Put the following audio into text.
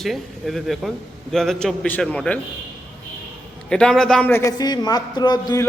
এই যে দেখুন, 2024-এর মডেল। এটা আমরা দাম রেখেছি মাত্র 2।